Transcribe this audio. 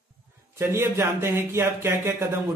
चलिए अब जानते हैं कि आप क्या क्या कदम।